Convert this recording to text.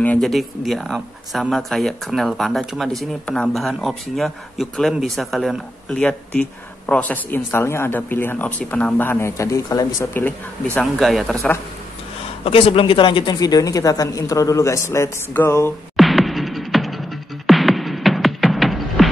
Ya, jadi dia sama kayak kernel Panda, cuma di sini penambahan opsinya Uclaim bisa kalian lihat di proses installnya ada pilihan opsi penambahan ya. Jadi kalian bisa pilih, bisa enggak ya, terserah. Oke, sebelum kita lanjutin video ini kita akan intro dulu guys. Let's go.